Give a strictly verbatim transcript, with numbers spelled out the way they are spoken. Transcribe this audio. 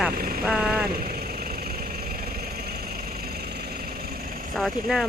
ลับบ้าน เสาร์อาทิตย์หน้า